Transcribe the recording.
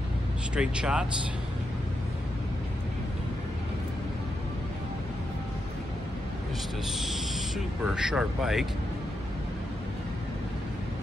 Straight shots. Just a super sharp bike.